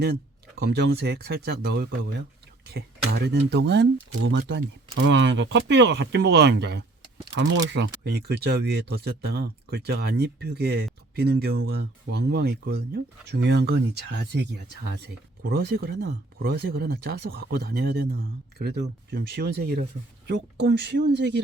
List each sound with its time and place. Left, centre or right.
0.0 s speech: right